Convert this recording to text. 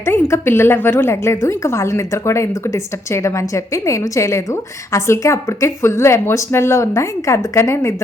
అయితే ఇంకా పిల్లలు ఎవ్వరూ లెగలేదు. ఇంకా వాళ్ళ నిద్ర కూడా ఎందుకు డిస్టర్బ్ చేయడం అని చెప్పి నేను చేయలేదు. అసలుకే అప్పటికే ఫుల్ ఎమోషనల్లో ఉన్నా, ఇంకా అందుకనే నిద్ర.